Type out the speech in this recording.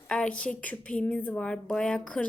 Erkek köpeğimiz var. Bayağı.